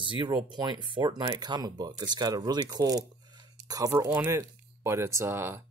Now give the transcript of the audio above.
Zeropoint Fortnite comic book. It's got a really cool cover on it, but it's